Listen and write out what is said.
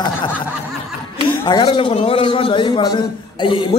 Agárrelo, por favor, Armando, ahí para ver. Ahí.